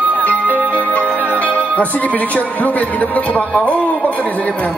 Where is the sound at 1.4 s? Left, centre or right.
Left.